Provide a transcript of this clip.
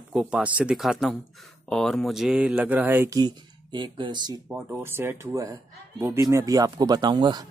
आपको पास से दिखाता हूँ। और मुझे लग रहा है कि एक सीड पॉट और सेट हुआ है, वो भी मैं अभी आपको बताऊंगा।